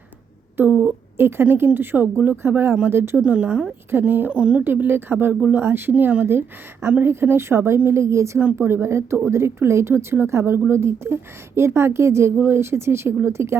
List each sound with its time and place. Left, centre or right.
0.7 s speech: right
1.1 s speech: right
3.2 s speech: right
4.6 s speech: right
7.0 s a woman's voice: right